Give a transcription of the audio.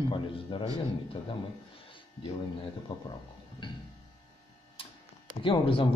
Палец здоровенный, тогда мы делаем на это поправку. Таким образом,